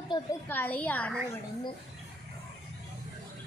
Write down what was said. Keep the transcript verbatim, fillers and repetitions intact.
തൊട്ട് കളിയാണ് ഇവിടുന്ന്.